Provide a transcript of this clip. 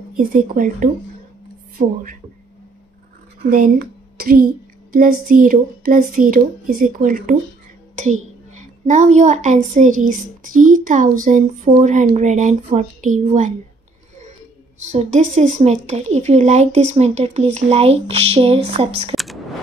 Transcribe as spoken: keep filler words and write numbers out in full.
is equal to four. Then three plus zero plus zero is equal to three. Now your answer is three thousand four hundred forty-one. So this is method. If you like this method, please like, share, subscribe.